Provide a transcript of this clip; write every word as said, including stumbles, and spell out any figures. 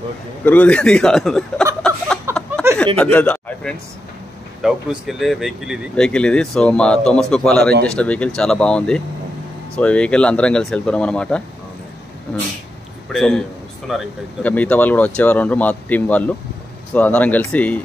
కురుగు కాదు. Hi friends, Dove క్రూజ్కి వెళ్ళే vehicle ఇది. వెహికల్ ఇది. సో మా థామస్ కుక్ వాళ్ళు అరేంజ్ చేసిన వెహికల్ చాలా బాగుంది. సో ఈ వెహికల్ అందరం కలిసి వెళ్తున్నాం అనమాట. ఇప్పుడే వస్తున్నారు ఇంకా ఇద్దరు. ఇంకా మిగతా వాళ్ళు కూడా వచ్చేవారు ఉన్నారు, మా టీం వాళ్ళు. సో అందరం కలిసి.